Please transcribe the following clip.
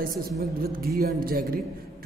Rice is mixed with ghee and jaggery.